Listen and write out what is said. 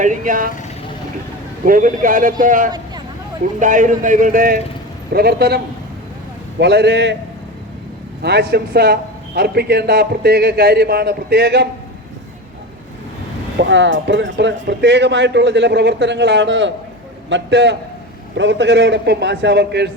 കഴിഞ്ഞ കോവിഡ് കാലത്ത് ഉണ്ടായിരുന്ന ഇവരുടെ പ്രവർത്തനം വളരെ ആശംസ അർപ്പിക്കേണ്ട പ്രത്യേക കാര്യമാണ്. പ്രത്യേകമായിട്ടുള്ള ചില പ്രവർത്തനങ്ങളാണ് മറ്റ് പ്രവർത്തകരോടൊപ്പം ആശാ വർക്കേഴ്സ്.